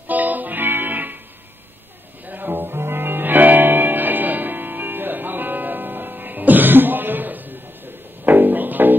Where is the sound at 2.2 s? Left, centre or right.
Right.